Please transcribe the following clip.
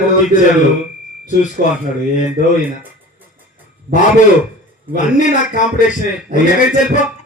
ఇచ్చాడు, చూసుకో అంటున్నాడు. ఏందో ఈయన బాబు, ఇవన్నీ నాకు కాంపిటీషన్. వెళ్ళిపో.